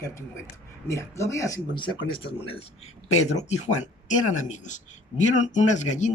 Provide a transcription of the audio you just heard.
Un cuento. Mira, lo voy a simbolizar con estas monedas. Pedro y Juan eran amigos. Vieron unas gallinas.